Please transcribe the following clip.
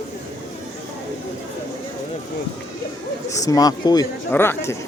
Смакуй раки.